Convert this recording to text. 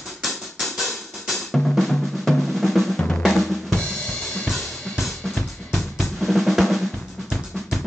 (no speech)